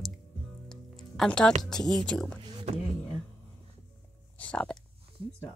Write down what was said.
I'm talking to YouTube. Yeah. Stop it. You stop.